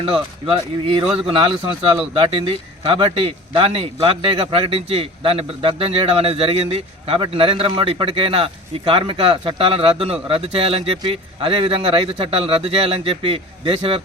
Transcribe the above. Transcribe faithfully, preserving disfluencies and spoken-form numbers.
ఇవాళ ఈ- ఈ రోజుకు నాలుగు సంవత్సరాలు దాటింది. కాబట్టి దాన్ని బ్లాక్ డేగా ప్రకటించి దాన్ని దగ్ధం చేయడం అనేది జరిగింది. కాబట్టి నరేంద్ర మోడీ ఇప్పటికైనా ఈ కార్మిక చట్టాలను రద్దును రద్దు చేయాలని చెప్పి, అదేవిధంగా రైతు చట్టాలను రద్దు చేయాలని చెప్పి దేశవ్యాప్తంగా.